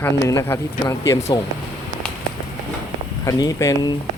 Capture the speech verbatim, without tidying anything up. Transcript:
คันหนึ่งนะครับที่กำลังเตรียมส่ง คันนี้เป็น